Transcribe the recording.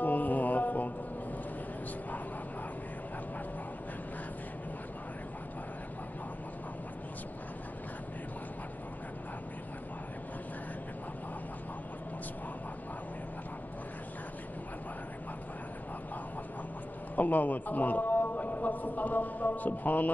أحد. الله أكبر. سبحان.